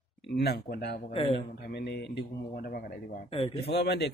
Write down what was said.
ndinamkondapo kapena munthu amene ndikumukonda pakadali pano, chifukwa pande.